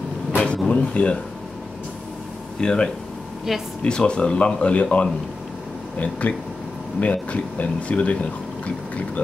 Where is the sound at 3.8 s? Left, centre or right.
Centre.